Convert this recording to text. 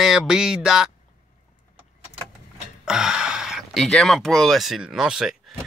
Vida. ¿Y qué más puedo decir? No sé.